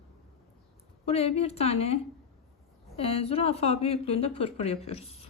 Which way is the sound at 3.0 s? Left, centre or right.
Centre.